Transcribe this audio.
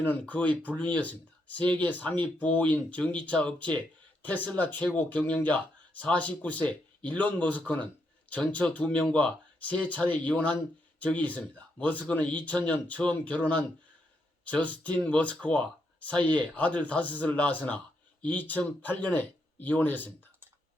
그의 불륜이었습니다. 세계 3위 부호인 전기차 업체 테슬라 최고 경영자 49세 일론 머스크는 전처 2명과 세 차례 이혼한 적이 있습니다. 머스크는 2000년 처음 결혼한 저스틴 머스크와 사이에 아들 다섯을 낳았으나 2008년에 이혼했습니다.